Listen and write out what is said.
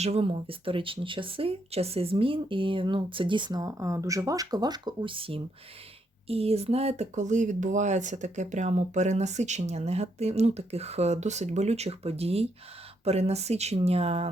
Живемо в історичні часи, в часи змін, і, ну, це дійсно дуже важко, важко усім. І знаєте, коли відбувається таке прямо перенасичення негатив, ну, таких досить болючих подій, перенасичення.